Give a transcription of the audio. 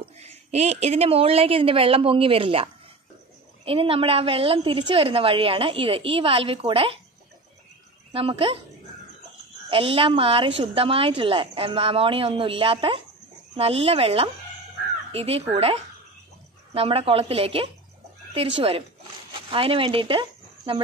ഇതിന്റെ മുകളിലേക്ക് ഇതിന്റെ വെള്ളം പൊങ്ങി വരില്ല. ഇനി നമ്മുടെ ആ വെള്ളം തിരിച്ചു വരുന്ന വഴിയാണ് ഇത്. ഈ വാൽവിൽ കൂടെ നമുക്ക് എല്ലാം മാറി ശുദ്ധമായിട്ടുള്ള അമോണിയ ഒന്നും ഇല്ലാത്ത നല്ല വെള്ളം ഇതിൽ കൂടെ നമ്മുടെ കുളത്തിലേക്ക് തിരിച്ചു വരും. അതിന് വേണ്ടിയിട്ട് നമ്മൾ